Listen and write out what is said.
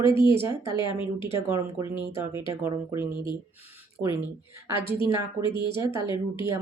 করে দিয়ে যায় তাহলে আমি রুটিটা গরম করে নিই, তরকারিটা গরম করে নিয়ে দিই, করে নিই। আর যদি না করে দিয়ে যায় তাহলে রুটি।